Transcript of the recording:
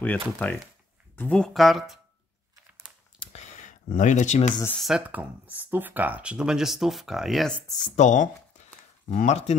Tutaj dwóch kart. No i lecimy z setką. Stówka. Czy to będzie stówka? Jest 100. Martin.